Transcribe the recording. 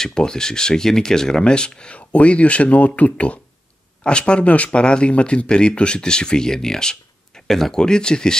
Υπόθεσης σε γενικές γραμμές, ο ίδιος εννοώ τούτο. Ας πάρουμε ως παράδειγμα την περίπτωση της Ιφιγένειας. Ένα κορίτσι.